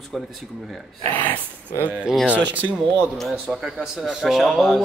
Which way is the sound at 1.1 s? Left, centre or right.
Left.